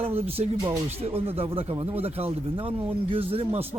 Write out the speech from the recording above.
Aramızda bir sevgi bağı oluştu. Onu da bırakamadım. O da kaldı bende. Ama onun gözleri masmavi.